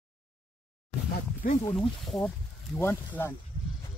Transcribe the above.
But depends on which crop you want to plant.